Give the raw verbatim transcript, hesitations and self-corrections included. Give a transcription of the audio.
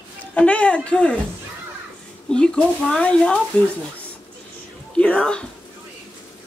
And they had good. You go behind your business. You know?